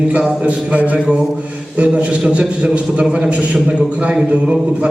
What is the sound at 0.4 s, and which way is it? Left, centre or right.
A man's voice, right.